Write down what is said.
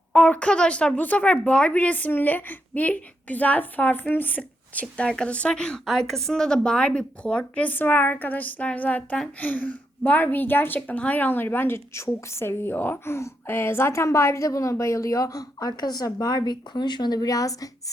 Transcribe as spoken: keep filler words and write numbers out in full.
Arkadaşlar, bu sefer Barbie resimli bir güzel parfüm sık çıktı arkadaşlar. Arkasında da Barbie portresi var arkadaşlar zaten. Barbie'yi gerçekten hayranları bence çok seviyor. Ee, zaten Barbie de buna bayılıyor. Arkadaşlar, Barbie konuşmadı biraz.